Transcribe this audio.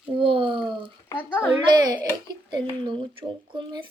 우와. 나도 원래 아기 때는 너무 조금 했.